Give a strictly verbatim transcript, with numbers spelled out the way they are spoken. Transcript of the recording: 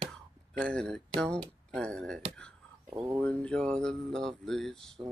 Panic, don't panic. Oh, enjoy the lovely song.